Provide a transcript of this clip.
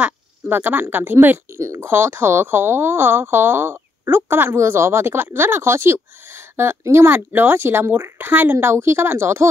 Và các bạn cảm thấy mệt, khó thở, khó lúc các bạn vừa giỏ vào thì các bạn rất là khó chịu. Nhưng mà đó chỉ là một hai lần đầu khi các bạn giỏ thôi.